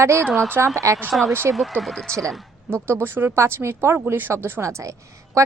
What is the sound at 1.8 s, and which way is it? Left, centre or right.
Speech, centre.